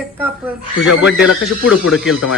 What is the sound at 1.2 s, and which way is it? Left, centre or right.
Speech, left.